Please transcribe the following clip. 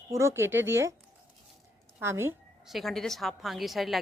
পুরো কেটে দিয়ে আমি সেখানটিতে সাফ ফাঙ্গিসাইড।